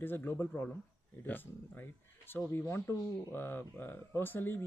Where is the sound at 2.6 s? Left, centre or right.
Left.